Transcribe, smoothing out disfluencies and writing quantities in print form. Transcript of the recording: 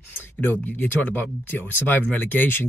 You know, you're talking about, you know, surviving relegation,